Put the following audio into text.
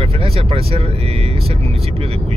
Referencia, al parecer, es el municipio de